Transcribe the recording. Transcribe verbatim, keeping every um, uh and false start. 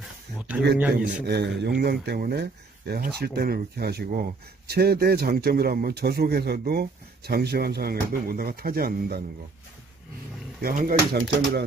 모터 용량이 있으니까. 예, 용량 때문에 예, 하실 때는 이렇게 하시고, 최대 장점이라면 저속에서도 장시간 사용해도 모터가 타지 않는다는 거. 한 가지 장점이라.